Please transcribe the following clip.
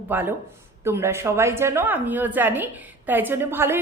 ভালো, তোমরা সবাই জানো, আমিও জানি, তাই জন্য ভালোই।